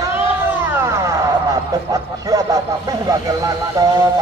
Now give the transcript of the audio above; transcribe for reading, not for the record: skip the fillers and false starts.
បាទទុកអត់ជាប់បាទប៊ីបាទកីឡាករ។